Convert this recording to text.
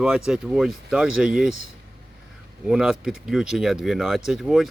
20 вольт. Також є у нас підключення 12 вольт.